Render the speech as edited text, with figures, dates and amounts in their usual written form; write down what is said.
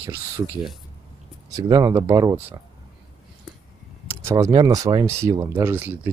Хер, суки. Всегда надо бороться. Соразмерно своим силам, даже если ты.